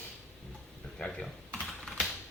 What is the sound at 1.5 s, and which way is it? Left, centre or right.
Typing, centre.